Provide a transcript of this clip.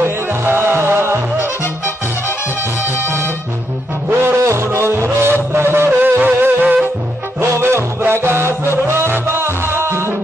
Por uno de los traidores, no veo un fracaso en Europa.